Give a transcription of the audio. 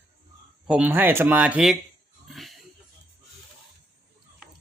ผมให้สมาชิก